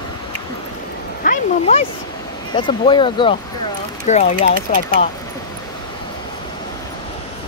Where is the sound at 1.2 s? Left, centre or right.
Left.